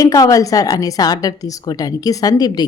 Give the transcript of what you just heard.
ఏం కావాలి సార్ అనేసి ఆర్డర్ తీసుకోవటానికి సందీప్.